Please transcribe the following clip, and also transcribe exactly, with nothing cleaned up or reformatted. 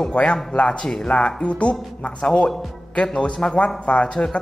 Của em là chỉ là YouTube, mạng xã hội, kết nối smartwatch và chơi các.